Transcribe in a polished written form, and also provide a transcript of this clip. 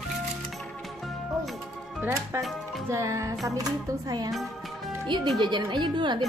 Oh iya. Berapa? Sambil dihitung sayang. Yuk dijajanin aja dulu, nanti.